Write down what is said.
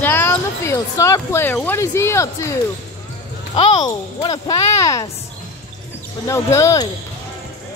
Down the field, star player, what is he up to? Oh, what a pass. But no good.